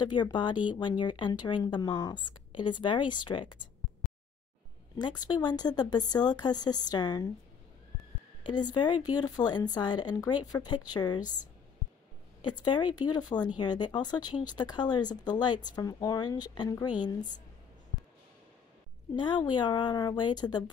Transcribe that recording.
Of your body when you're entering the mosque. It is very strict. Next, we went to the Basilica Cistern. It is very beautiful inside and great for pictures. It's very beautiful in here. They also changed the colors of the lights from orange and greens. Now we are on our way to the